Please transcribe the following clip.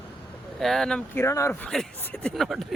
ನಮ್ಮ ಕಿರಣ್ ಅವ್ರ ಪರಿಸ್ಥಿತಿ ನೋಡ್ರಿ.